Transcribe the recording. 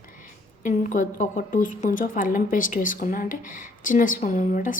ఇంకో ఒక 2 spoons of అల్లం పేస్ట్ వేసుకున్నా, అంటే చిన్న స్పూన్ అనమాట.